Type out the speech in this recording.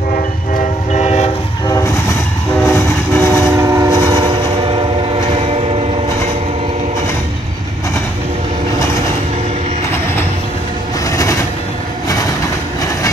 (no speech)